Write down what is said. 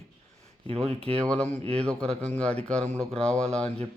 ఈరోజు కేవలం ఏదో ఒక రకంగా అధికారంలోకి రావాలా అని చెప్పి.